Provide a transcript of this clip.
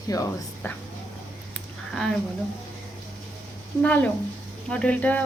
কী অবস্থা আর বলো। ভালো হোটেলটা।